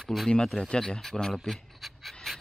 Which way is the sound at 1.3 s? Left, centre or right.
Centre.